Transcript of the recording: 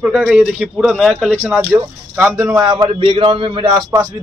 प्रकार का ये देखिए पूरा नया कलेक्शन आज जो कामधेनु आया हमारे बैकग्राउंड में, मेरे आसपास भी।